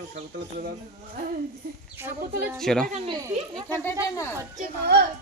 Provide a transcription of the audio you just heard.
চলো।